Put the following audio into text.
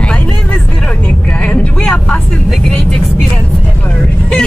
My name is Veronica and we are passing the great experience ever.